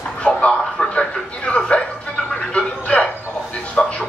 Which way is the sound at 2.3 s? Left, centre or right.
Left.